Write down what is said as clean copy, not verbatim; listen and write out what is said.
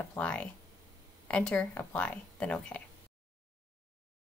Apply, Enter, Apply, then OK.